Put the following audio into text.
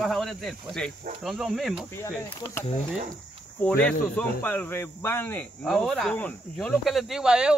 Trabajadores de él, pues. Sí. Son los mismos. Sí. Por eso son para el rebane. No Ahora, son. Yo lo que les digo a ellos.